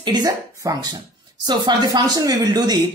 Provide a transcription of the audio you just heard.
It is a function. So for the function we will do the